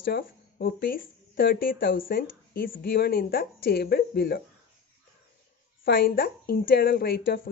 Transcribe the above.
Of rupees 30,000 is given in the table below. Find the internal rate of